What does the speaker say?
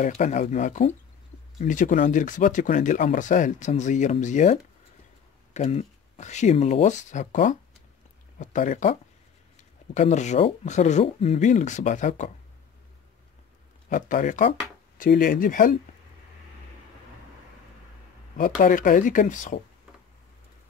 الطريقة نعاود معكم. ملي تيكون عندي القصبات تيكون عندي الأمر سهل، تنزير مزيان، كنخشيه من الوسط هكا بالطريقة، وكنرجعو نخرجو من بين القصبات هكا بهاد الطريقة، تيولي عندي بحال بهاد الطريقة هادي كنفسخو.